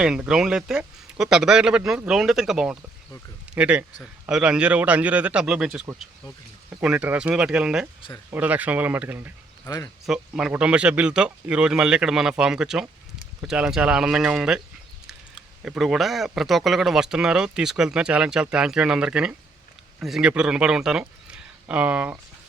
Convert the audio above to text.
గ్రౌండ్లో అయితే పెద్ద ప్యాకెట్లో పెట్టిన గ్రౌండ్ అయితే ఇంకా బాగుంటుంది. ఓకే. ఏంటి అది అంజీరా ఒకటి, అంజీరా అయితే టబ్లో పెంచేసుకోవచ్చు. ఓకే. కొన్ని టెర్రస్ మీద పట్టుకెళ్ళండి, సరే. ఒకటి లక్ష రూపాయలు పట్టుకెళ్ళండి. అలాగే. సో మన కుటుంబ సభ్యులతో ఈరోజు మళ్ళీ ఇక్కడ మన ఫామ్కి వచ్చాం. సో చాలా చాలా ఆనందంగా ఉంది. ఇప్పుడు కూడా ప్రతి ఒక్కరు కూడా వస్తున్నారు, తీసుకువెళ్తున్నారు. చాలా చాలా thank you అండి అందరికీ. నిజంగా ఎప్పుడు రుణపడి ఉంటాను.